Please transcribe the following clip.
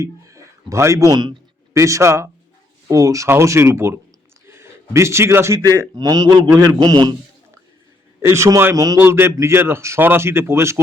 ভাই বোন, পেশা ও সাহসের উপর। বৃশ্চিক রাশিতে মঙ্গল গ্রহের গমন। এই সময় মঙ্গলদেব নিজের স্বরাশিতে প্রবেশ।